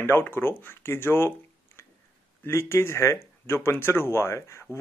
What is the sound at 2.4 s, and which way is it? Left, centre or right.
Speech, left.